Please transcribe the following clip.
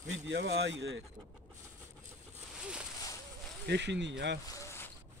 მიდი აბა აიღე ეხლა. გეშინია?